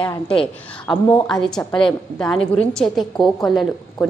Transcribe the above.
అంటే అమ్మో అది చెప్పలేం. దాని గురించి అయితే కోకొల్లలు. కొన్ని.